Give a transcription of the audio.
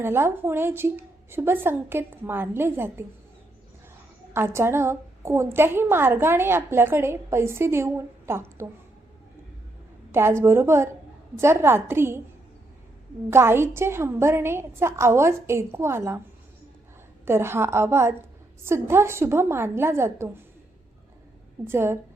धनलाभ होण्याची शुभ संकेत मानले जाते. अचानक कोणत्याही मार्गाने आपल्याकडे पैसे देऊन टाकतो. त्याचबरोबर जर रात्री गायीचे हंबरण्याचा आवाज ऐकू आला तर हा आवाज सुद्धा शुभ मानला जातो. जर.